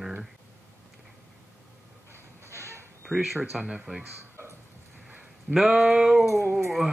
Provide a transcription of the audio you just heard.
Pretty sure it's on Netflix. No!